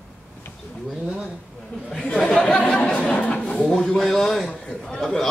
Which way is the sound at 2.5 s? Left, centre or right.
Left.